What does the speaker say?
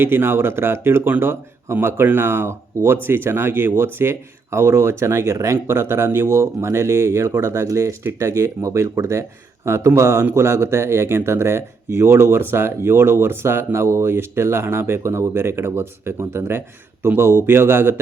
ಮಾಹಿತಿನ ಅವ್ರ ಹತ್ರ ತಿಳ್ಕೊಂಡು ಮಕ್ಕಳನ್ನ ಓದಿಸಿ, ಚೆನ್ನಾಗಿ ಓದಿಸಿ, ಅವರು ಚೆನ್ನಾಗಿ ರ್ಯಾಂಕ್ ಬರೋ ಥರ ನೀವು ಮನೇಲಿ ಹೇಳ್ಕೊಡೋದಾಗಲಿ, ಸ್ಟ್ರಿಕ್ಟಾಗಿ ಮೊಬೈಲ್ ಕೊಡದೆ ತುಂಬ ಅನುಕೂಲ ಆಗುತ್ತೆ. ಯಾಕೆ ಅಂತಂದರೆ 7 ವರ್ಷ, 7 ವರ್ಷ ನಾವು ಎಷ್ಟೆಲ್ಲ ಹಣ ಬೇಕು ನಾವು ಬೇರೆ ಕಡೆ ಓದಿಸ್ಬೇಕು ಅಂತಂದರೆ ತುಂಬ ಉಪಯೋಗ ಆಗುತ್ತೆ.